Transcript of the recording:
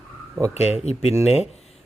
Okay, ഈ പിന്ന്.